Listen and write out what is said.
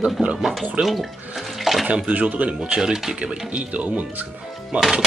だったら、まあこれを、キャンプ場とかに持ち歩いていけばいいとは思うんですけど、まあちょっ